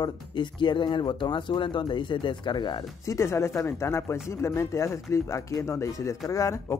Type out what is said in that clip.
Izquierda en el botón azul en donde dice descargar. Si te sale esta ventana, pues simplemente haces clic aquí en donde dice descargar o